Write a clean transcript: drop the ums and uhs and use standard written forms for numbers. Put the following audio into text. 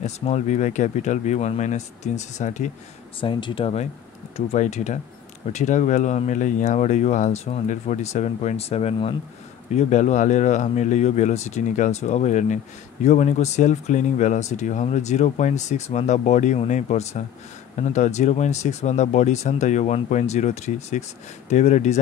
Small v by capital V 1 minus 360 sine theta by 2 pi theta। थिटाको value हामीले यहाँबाट यो हाल्छौँ 147.71। यो value हालेर हामीले यो भेलोसिटी निकाल्छौँ। अब हेर्ने, यो भनेको self cleaning velocity हो। हाम्रो 0.6भन्दा बढी हुनैपर्छ, होइन त? 0.6भन्दा बढी छ नि त यो 1.036। त्यही भएर डिजाइन।